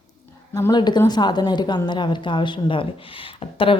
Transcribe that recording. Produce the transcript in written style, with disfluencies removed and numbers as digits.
നമ്മളെടുക്കുന്ന സാധനമായിരിക്കും അന്നേരം അവർക്ക് ആവശ്യമുണ്ടാവില്ല. അത്ര.